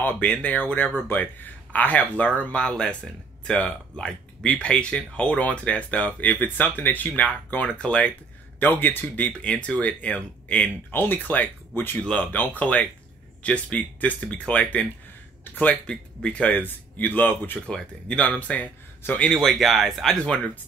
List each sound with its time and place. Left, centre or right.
0.0 s speech: centre
12.0 s speech: centre